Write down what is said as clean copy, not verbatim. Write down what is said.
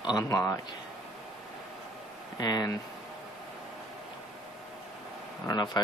Unlock. And I don't know if I